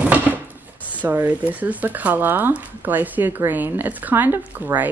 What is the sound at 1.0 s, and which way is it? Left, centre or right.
Speech, right.